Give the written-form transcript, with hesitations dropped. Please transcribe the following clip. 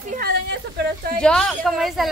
Fijada en eso, pero estoy Yo, como dice.